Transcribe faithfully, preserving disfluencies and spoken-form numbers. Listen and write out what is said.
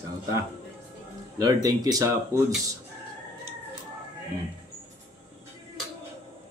Kanta. Lord, thank you sa foods. Mm.